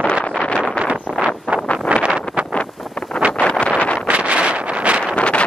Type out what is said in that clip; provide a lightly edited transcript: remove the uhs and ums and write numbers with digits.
(no speech)